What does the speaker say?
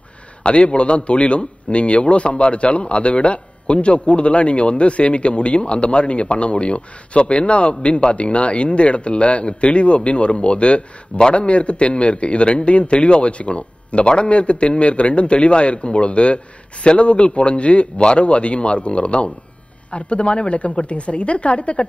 அதே போலதான் தொழிலும், நீங்க எவ்வளவு சம்பாதிச்சாலும் அதை விட கொஞ்சம் கூடுதலா நீங்க வந்து சேமிக்க முடியும், அந்த மாதிரி நீங்க பண்ண முடியும். ஸோ அப்ப என்ன அப்படின்னு பாத்தீங்கன்னா, இந்த இடத்துல தெளிவு அப்படின்னு வரும்போது வடமேற்கு தென்மேற்கு இது ரெண்டையும் தெளிவா வச்சுக்கணும். இந்த வடமேற்கு தென்மேற்கு ரெண்டும் தெளிவா இருக்கும் பொழுது செலவுகள் குறைஞ்சு வரவு அதிகமா இருக்குங்கிறது தான் உண்மை. அற்புதமான விளக்கம் கொடுத்தீங்க சார். இதற்கு அடுத்த கட்ட